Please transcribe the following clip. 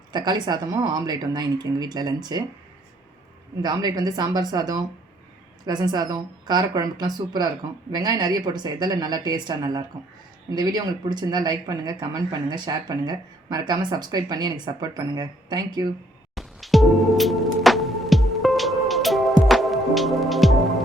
தக்காளி சாதமும் ஆம்லேட்டும் தான் இன்றைக்கி எங்கள் வீட்டில் லஞ்சு. இந்த ஆம்லேட் வந்து சாம்பார் சாதம், ரசம் சாதம், காரக்குழம்புக்கெலாம் சூப்பராக இருக்கும். வெங்காயம் நிறைய போட்டு செய்யறதால நல்லா டேஸ்ட்டாக நல்லாயிருக்கும். இந்த வீடியோ உங்களுக்கு பிடிச்சிருந்தா லைக் பண்ணுங்கள், கமெண்ட் பண்ணுங்கள், ஷேர் பண்ணுங்கள். மறக்காமல் சப்ஸ்கிரைப் பண்ணி எனக்கு சப்போர்ட் பண்ணுங்கள். Thank you.